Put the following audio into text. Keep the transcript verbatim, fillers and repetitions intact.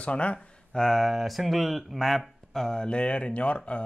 On a uh, single map uh, layer in your uh,